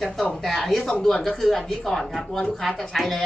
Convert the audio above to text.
จะส่งแต่อันนี้ส่งด่วนก็คืออันนี้ก่อนครับเพราะว่าลูกค้าจะใช้แล้ว